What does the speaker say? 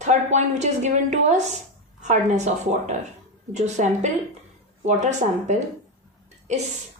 Third point which is given to us, hardness of water. जो sample, water sample इस